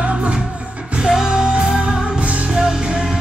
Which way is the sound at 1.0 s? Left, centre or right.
Centre.